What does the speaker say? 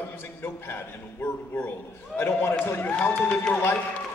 Using Notepad in a Word world. I don't want to tell you how to live your life.